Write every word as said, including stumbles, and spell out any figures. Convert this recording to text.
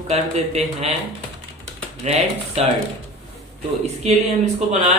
कर देते हैं रेड शर्ट। तो इसके लिए हम इसको बना।